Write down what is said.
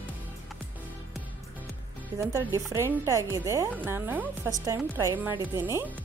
ಇದೊಂಥರ ಡಿಫ್ರೆಂಟ್ ಆಗಿದೆ. ನಾನು first time try ಮಾಡಿದ್ದೀನಿ.